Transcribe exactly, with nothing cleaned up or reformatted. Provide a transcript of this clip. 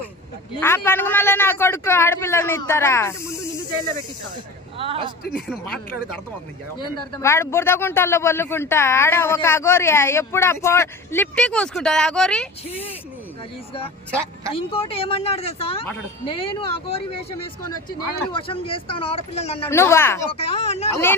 ఆ పనుగు మళ్ళీ నా కొడుకు ఆడపిల్లల్ని ఇస్తారా? ముందు నిన్ను జైల్లో పెట్టిస్తా. ఫస్ట్ నేను మాట్లాడేది అర్థమవుతుంది. ఏంది అర్థం? వాడు బురద గుంటల్లో బొల్లుకుంటా ఆడ ఒక అగోరి ఎప్పుడు ఆ పో లిప్టిక్ పూసుకుంటది అగోరి. ఛీ, గలీజ్గా. ఛే, ఇంకోటి ఏమన్నాడు తెలుసా? మాట్లాడు. నేను అఘోరి వేషం వేసుకొని వచ్చి నేను వశం చేస్తాను ఆడపిల్లల్ని అన్నాడు. నువ్వా? ఒక- ఆ, అన్నాడు. నేను.